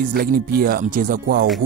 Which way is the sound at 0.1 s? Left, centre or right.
Right.